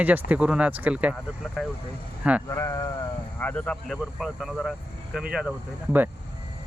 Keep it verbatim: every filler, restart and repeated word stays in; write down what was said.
जास्त करून आजकाल काय? आदतला काय होतंय, हां. जरा आदत आपल्याबरोबर पळताना जरा कमी जादा होतंय ना. बर.